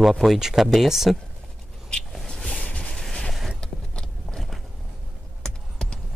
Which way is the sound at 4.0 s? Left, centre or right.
Centre.